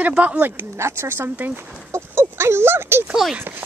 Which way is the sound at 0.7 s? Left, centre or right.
Right.